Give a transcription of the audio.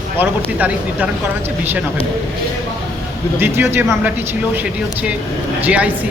পরবর্তী তারিখ নির্ধারণ করা হয়েছে 20শে নভেম্বর। দ্বিতীয় যে মামলাটি ছিল সেটি হচ্ছে জেআইসি।